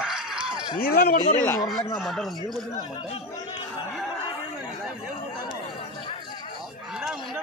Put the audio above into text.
నీళ్ళని కొట్టుకోరు. నీళ్ళు కొట్టిన.